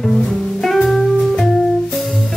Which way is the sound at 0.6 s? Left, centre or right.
Centre.